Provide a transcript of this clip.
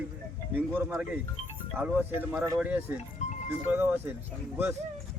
भिंगोर मार्गे आळू असेल, मराठवाडी असेल, पिंपळगाव असेल, बस.